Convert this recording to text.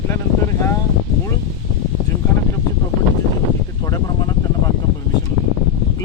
घेतल्यानंतर ह्या मूळ जिमखाना क्लबची प्रॉपर्टी जी होती ते थोड्या प्रमाणात त्यांना बांधकाम परमिशन होतं.